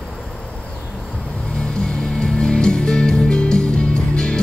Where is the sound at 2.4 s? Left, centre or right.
Left.